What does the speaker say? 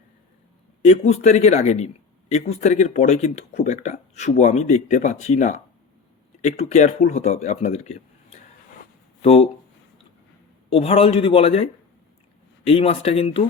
21 তারিখের আগে নিন, 21 তারিখের পরে কিন্তু খুব একটা শুভ আমি দেখতে পাচ্ছি না, একটু কেয়ারফুল হতে হবে আপনাদেরকে। তো ওভারঅল যদি বলা যায়, এই মাসটা কিন্তু